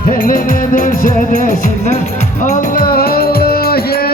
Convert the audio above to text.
Hele ne derse desinler. Allah Allah.